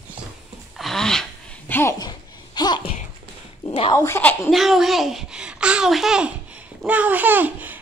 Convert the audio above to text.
Ah, hey, hey, no, hey, no, hey, oh, hey, no, hey.